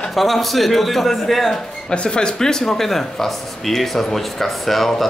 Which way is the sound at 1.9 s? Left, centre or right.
Left.